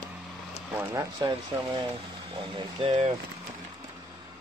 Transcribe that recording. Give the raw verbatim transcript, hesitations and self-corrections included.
One on that side somewhere, one right there.